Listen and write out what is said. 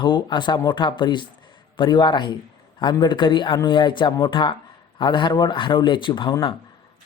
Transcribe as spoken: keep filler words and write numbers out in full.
भाऊ असा मोठा परि परिवार आहे. आंबेडकरी अनुयायाचा मोठा आधारवड हरवल्याची भावना.